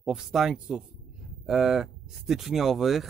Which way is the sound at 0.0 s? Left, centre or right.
Centre.